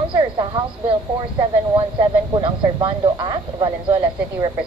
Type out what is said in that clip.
Sponsor sa House Bill 4717 kun ang Servando Act, Valenzuela City.